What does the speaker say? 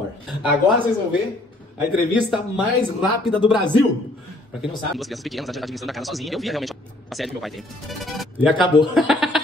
Agora vocês vão ver a entrevista mais rápida do Brasil. Pra quem não sabe, duas crianças pequenas, administrando a casa sozinha. Eu via realmente a série que meu pai tem. E acabou.